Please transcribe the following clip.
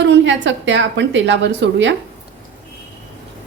करून ह्या चकत्या आपण तेलावर सोडूया.